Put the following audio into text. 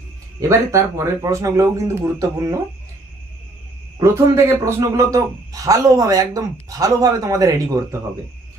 এবারে তারপরের প্রশ্নগুলোও কিন্তু গুরুত্বপূর্ণ। প্রথম থেকে প্রশ্নগুলো তো ভালোভাবে, একদম ভালোভাবে তোমাদের রেডি করতে হবে।